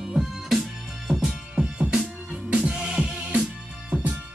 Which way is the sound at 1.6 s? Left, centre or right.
Centre.